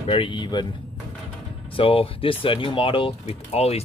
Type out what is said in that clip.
Very even. So this new model with all its